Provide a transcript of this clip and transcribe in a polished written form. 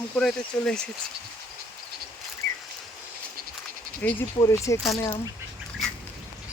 কুড়াইতে চলে এসেছি। এই যে পড়েছে এখানে আম।